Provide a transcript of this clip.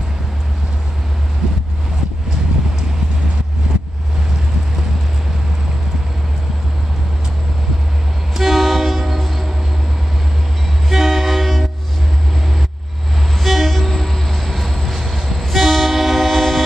(no speech)